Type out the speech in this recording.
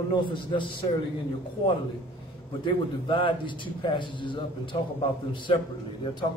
Don't know if it's necessarily in your quarterly, but they will divide these two passages up and talk about them separately. They'll talk